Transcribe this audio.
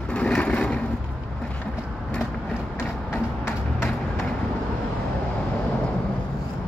(no speech)